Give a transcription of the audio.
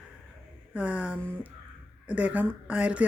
ഇദ്ദേഹം 1000.